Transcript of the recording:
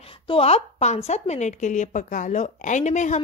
तो आप 5-7 मिनट के लिए पका लो। एंड में हम